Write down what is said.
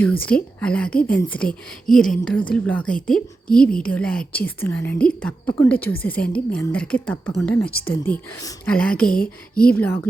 Tuesday అలాగే Wednesday ఈ 2 రోజుల వ్లాగ్ అయితే ఈ వీడియోలో యాడ్ చేస్తున్నానండి. తప్పకుండా చూసేసేయండి, మీ అందరికీ తప్పకుండా నచ్చుతుంది. అలాగే ఈ వ్లాగ్.